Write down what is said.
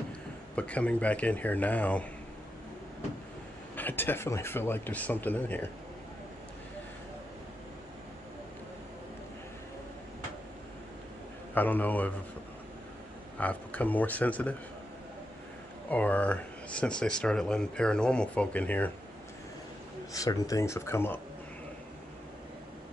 But coming back in here now, I definitely feel like there's something in here. I don't know if I've become more sensitive or since they started letting paranormal folk in here, certain things have come up.